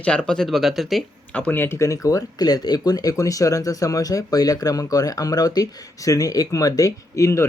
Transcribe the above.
4-5 आहेत बघा, तर ते आपण या ठिकाणी कव्हर केले आहेत. एकूण 19 शहरांचा समावेश आहे. पहिल्या क्रमांकावर आहे अमरावती, श्रेणी 1मध्ये इंदोर.